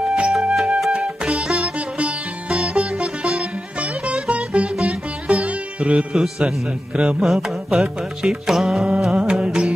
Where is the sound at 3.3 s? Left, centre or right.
Centre.